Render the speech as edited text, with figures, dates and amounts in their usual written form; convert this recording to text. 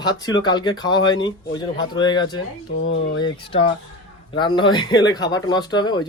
ভাত ছিল, কালকে খাওয়া হয়নি, ওই জন্য ভাত রয়ে গেছে। তো এক্সট্রা রান্না হয়ে গেলে খাবারটা নষ্ট হবে, ওই।